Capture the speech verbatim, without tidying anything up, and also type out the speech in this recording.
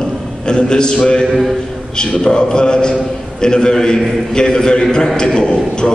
And in this way, Srila Prabhupada in a very, gave a very practical